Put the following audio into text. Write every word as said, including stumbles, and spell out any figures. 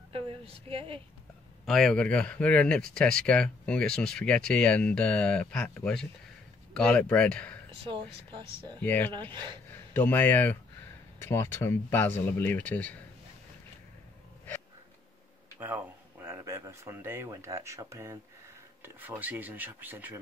Oh, we have spaghetti. Oh yeah, we've got to go. We've got to go nip to Tesco. We'll get some spaghetti and uh, pat. What is it? Garlic bread. Sauce, pasta. Yeah. I don't know. Dolmio, tomato and basil, I believe it is. Well, we had a bit of a fun day. Went out shopping to the Four Seasons Shopping Centre in